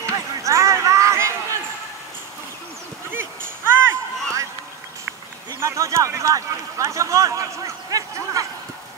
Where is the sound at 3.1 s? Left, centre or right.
Right.